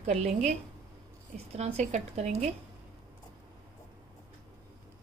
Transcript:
कर लेंगे, इस तरह से कट करेंगे।